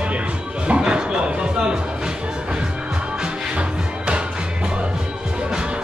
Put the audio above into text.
Pięć. Zostań.